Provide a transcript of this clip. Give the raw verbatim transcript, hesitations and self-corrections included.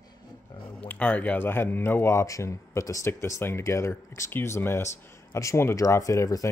Uh, All right, guys, I had no option but to stick this thing together. Excuse the mess. I just wanted to dry fit everything.